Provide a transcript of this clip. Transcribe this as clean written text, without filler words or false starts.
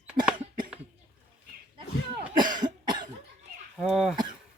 હા.